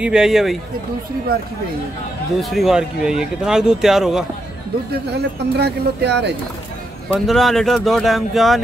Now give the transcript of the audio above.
की ब्याई है भाई? ये दूसरी बार की ब्याई है। दूसरी बार की ब्याई है। कितना दूध तैयार होगा? दूध 15 किलो तैयार है जी। 15 लीटर दो टाइम का।